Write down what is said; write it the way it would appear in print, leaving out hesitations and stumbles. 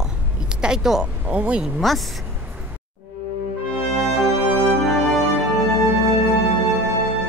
行きたいと思います。